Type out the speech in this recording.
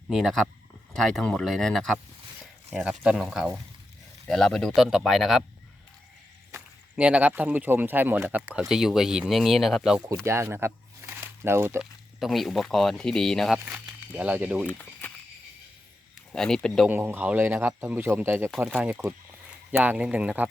นี่นะครับ ใช่ทั้งหมดเลยนะครับ เนี่ยครับต้นของเขา เดี๋ยวเราไปดูต้นต่อไปนะครับ เนี่ยนะครับท่านผู้ชมใช่หมดนะครับ เขาจะอยู่กับหินอย่างนี้นะครับ เราขุดยากนะครับ เราต้องมีอุปกรณ์ที่ดีนะครับ เดี๋ยวเราจะดูอีก อันนี้เป็นดงของเขาเลยนะครับท่านผู้ชมแต่จะค่อนข้างจะขุด ยากนิดหนึ่งนะครับ